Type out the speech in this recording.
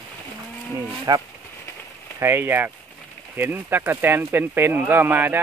นี่ครับ ใครอยากเห็นตั๊กแตนเป็นๆก็มาได้